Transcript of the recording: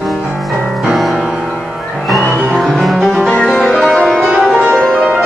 (no speech)